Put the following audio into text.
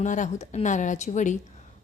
आहोत नारळाची वडी.